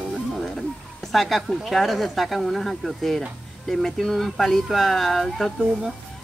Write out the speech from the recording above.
Todo es moderno. Se saca cucharas, se sacan unas achoteras, le meten un palito al totumo.